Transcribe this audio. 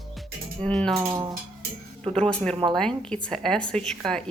Но тут розмір маленький, це есочка.